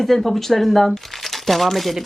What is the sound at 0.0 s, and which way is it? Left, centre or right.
Speech, centre.